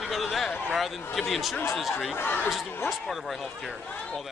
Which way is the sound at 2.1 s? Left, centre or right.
Left.